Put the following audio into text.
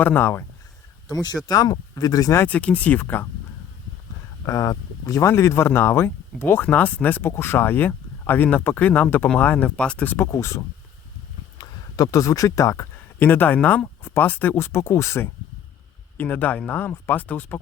Варнави? Тому що там відрізняється кінцівка. В Євангелії від Варнави Бог нас не спокушає, а Він навпаки нам допомагає не впасти в спокусу. Тобто звучить так: і не дай нам впасти у спокуси. І не дай нам впасти у спокусу.